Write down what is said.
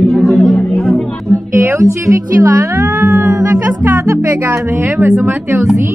Eu tive que ir lá na cascata pegar, né? Mas o Mateuzinho.